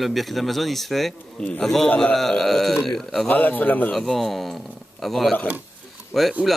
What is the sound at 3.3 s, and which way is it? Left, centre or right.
Speech, left.